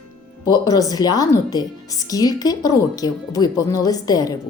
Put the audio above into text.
Розглянути, скільки років виповнилось дереву.